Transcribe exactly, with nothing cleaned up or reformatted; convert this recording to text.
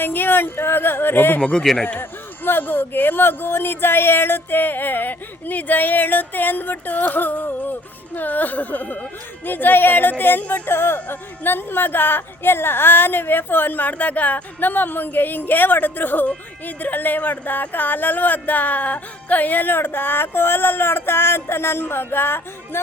ಹಂಗೆ ಹೊಂಟೋಗವ್ರೆ. ಮಗು ಮಗುಗೇನಾಯ್ತು? ಮಗುಗೆ ಮಗು ನಿಜ ಹೇಳುತ್ತೆ, ನಿಜ ಹೇಳುತ್ತೆ ಅಂದ್ಬಿಟ್ಟು, ನಿಜ ಹೇಳುತ್ತೆ ಅಂದ್ಬಿಟ್ಟು ನನ್ನ ಮಗ ಎಲ್ಲಾನುವೆ ಫೋನ್ ಮಾಡಿದಾಗ ನಮ್ಮಮ್ಮಂಗೆ ಹಿಂಗೆ ಹೊಡೆದ್ರು, ಇದ್ರಲ್ಲೇ ಹೊಡೆದ, ಕಾಲಲ್ಲಿ ಹೊಡ್ದ, ಕೈಯಲ್ಲಿ ಹೊಡೆದ, ಕೋಲಲ್ಲಿ ಹೊಡೆದ ಅಂತ ನನ್ನ ಮಗ.